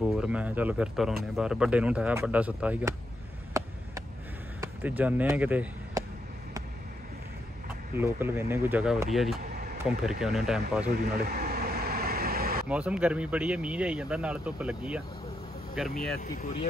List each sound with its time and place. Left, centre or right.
0.1 s speech: centre
3.6 s a sound: centre
4.6 s speech: centre
8.0 s speech: centre
9.4 s a sound: right
9.8 s speech: centre
10.9 s vehicle: right
12.6 s speech: centre
16.2 s speech: left